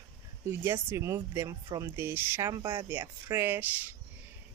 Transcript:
We just removed them from the shamba. They are fresh.